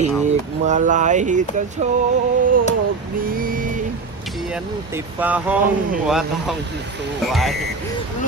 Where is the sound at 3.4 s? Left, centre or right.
Right.